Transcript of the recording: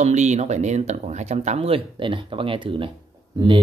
Âm ly nó phải lên tận khoảng 280. Đây này, các bác nghe thử này. Lên.